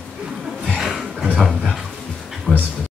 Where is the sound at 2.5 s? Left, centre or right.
Centre.